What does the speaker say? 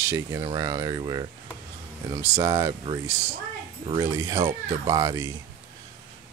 Shaking around everywhere. And them side brace really help the body.